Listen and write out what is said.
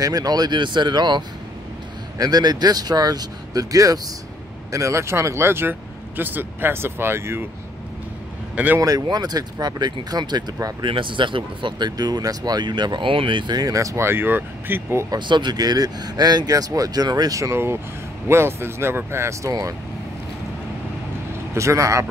And all they did is set it off. And then they discharged the gifts in the electronic ledger just to pacify you. And then when they want to take the property, they can come take the property. And that's exactly what the fuck they do. And that's why you never own anything. And that's why your people are subjugated. And guess what? Generational wealth is never passed on. Because you're not operating.